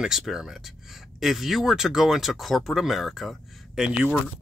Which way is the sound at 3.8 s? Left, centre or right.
Centre.